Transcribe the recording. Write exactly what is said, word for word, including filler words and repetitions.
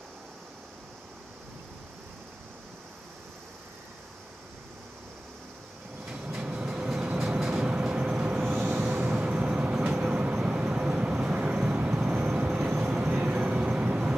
(no speech)